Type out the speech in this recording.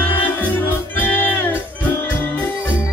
Los besos.